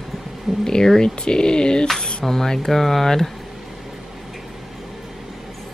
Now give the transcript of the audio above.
There it is. Oh my God.